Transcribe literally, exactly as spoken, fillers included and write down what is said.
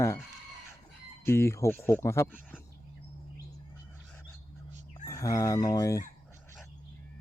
ปีหกหกนะครับ ฮานอย